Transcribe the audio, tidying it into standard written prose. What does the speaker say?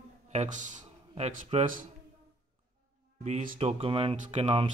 Express 20 documents के नाम।